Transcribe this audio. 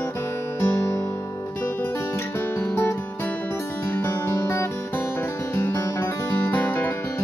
(no speech)